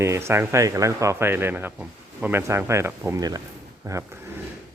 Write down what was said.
นี่สร้างไฟกำลังต่อไฟเลยนะครับผมบ่แม่นสร้างไฟดอกผมนี่แหละนะครับ